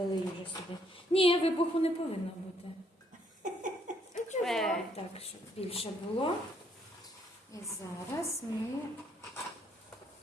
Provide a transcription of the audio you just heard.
Лий вже сюди. Ні, вибуху не повинно бути. Так, щоб більше було. І зараз ми.